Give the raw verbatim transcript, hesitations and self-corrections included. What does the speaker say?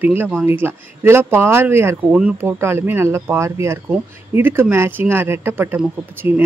வாங்கிக்கலாம். இதெல்லாம் பார்வையாக இருக்கும். ஒன்று போட்டாலுமே நல்லா பார்வையாக இருக்கும். இதுக்கு மேட்சிங்காக ரெட்டப்பட்ட முகப்பு செயின்.